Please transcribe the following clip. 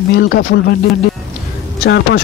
Mail का full bandage, 4-5।